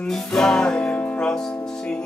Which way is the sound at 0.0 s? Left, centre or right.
Centre.